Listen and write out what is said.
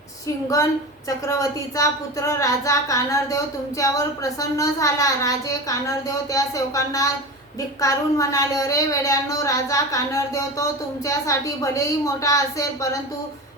शिंगण चक्रवर्तीचा पुत्र राजा कान्हरदेव तुमच्यावर प्रसन्न झाला. राजे कान्हरदेव त्या सेवकांना धिक्कारून म्हणाले, अरे वेड्यांनो, राजा कान्हरदेव तो तुमच्यासाठी भलेही मोठा असेल, परंतु